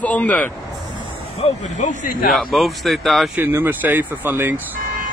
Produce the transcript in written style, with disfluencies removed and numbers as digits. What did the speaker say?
Onder. Boven, de bovenste etage. Ja, bovenste etage, nummer 7 van links.